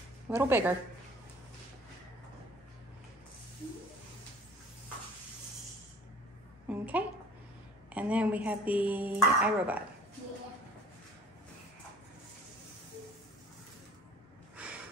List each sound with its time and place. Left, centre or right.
0.3 s speech: centre
6.7 s a sound: centre
7.9 s speech: centre
14.6 s snort: centre